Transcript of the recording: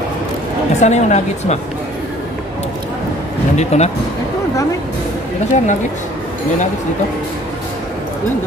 Nasaan na yung nuggets, ma? Nandito na? Ito, ang dami. Ito sir, nuggets. May nuggets dito. Ayun.